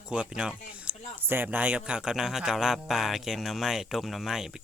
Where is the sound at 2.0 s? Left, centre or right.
Centre.